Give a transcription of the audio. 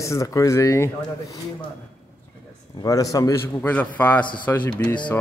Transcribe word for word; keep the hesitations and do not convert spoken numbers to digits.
Essa coisa aí, hein? Dá uma olhada aqui, mano. Agora eu só mexo com coisa fácil, só gibi, só.